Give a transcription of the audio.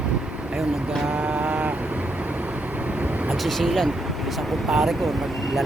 Ayun, nagsisilan. Isang kumpare ko,